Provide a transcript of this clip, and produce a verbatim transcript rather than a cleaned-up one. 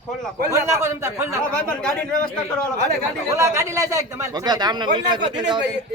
ખોલ નાખો તમ તાર, ખોલ નાખો. ભાઈ, પણ ગાડીની વ્યવસ્થા કરો. હાલે, ગાડી ઓલા ગાડી લઈ જાય તમારે. ભગત આમને ખોલ નાખો દિનેશભાઈ.